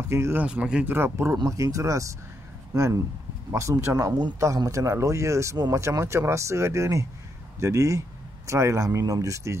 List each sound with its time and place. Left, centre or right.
0.1 s speech: right
0.4 s speech: centre
0.8 s speech: right
1.4 s speech: right